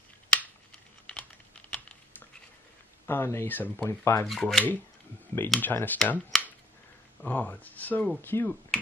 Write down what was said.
On a 7.5 gray, made in China stem. Oh, it's so cute.